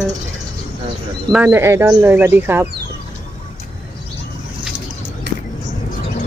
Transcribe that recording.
บ้านในไอดอลเลยสวัสดีครับ